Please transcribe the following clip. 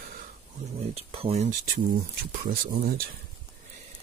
The right point to press on it.